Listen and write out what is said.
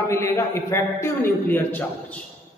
मिलेगा? Effective nuclear charge.